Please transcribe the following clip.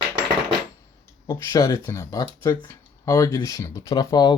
Ok işaretine baktık. Hava girişini bu tarafa aldık.